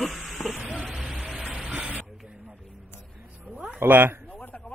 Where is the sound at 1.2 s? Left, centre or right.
Right.